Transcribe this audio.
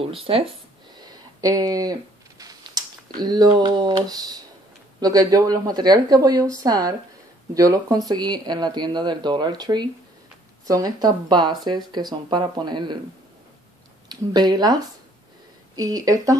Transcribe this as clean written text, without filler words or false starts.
Dulces. Los materiales que voy a usar, yo los conseguí en la tienda del Dollar Tree. Son estas bases que son para poner velas. Y estas